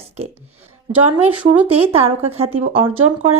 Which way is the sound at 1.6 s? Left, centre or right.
Right.